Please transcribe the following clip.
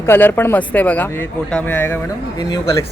Colour पण मस्त आहे बघा. ये कोटा में आएगा मैडम, ये न्यू कलेक्शन.